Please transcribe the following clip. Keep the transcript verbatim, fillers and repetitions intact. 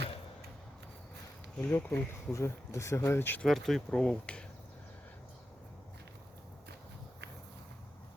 Мальок він вже досягає четвертої проволоки.